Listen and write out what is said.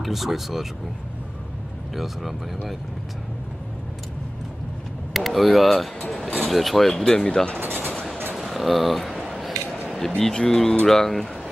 낄 수가 있어가지고 리허설을 한번 해봐야 됩니다. 여기가 이제 저의 무대입니다. 이제 미주랑.